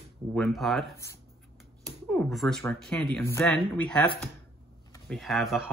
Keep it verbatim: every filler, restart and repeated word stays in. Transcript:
Wimpod. Ooh, reverse rare candy. And then we have, we have the